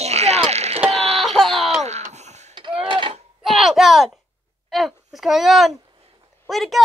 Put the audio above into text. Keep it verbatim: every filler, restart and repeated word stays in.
No! No! Oh, God! Oh, what's going on? Where'd it go?